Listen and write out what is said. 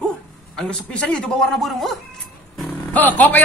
Aing resep pisan ieu coba warna beureum euy. Heuh, kop.